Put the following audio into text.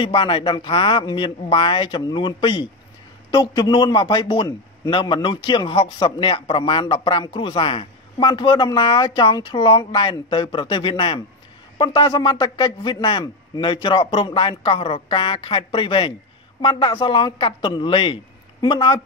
បានឲ្យដឹងថា មានបែចំនួន2 ទូកចំនួន24 និងមនុស្សជាង60នាក់ ប្រមាណ15គ្រួសារ បានធ្វើដំណើរចង់ឆ្លងដែនទៅប្រទេសវៀតណាម ប៉ុន្តែសមត្ថកិច្ចវៀតណាមនៅច្រកព្រំដែនកោះរកា ខេត្តព្រៃវែង បានដាក់សឡង់កាត់ទន្លេមិនឲ្យ។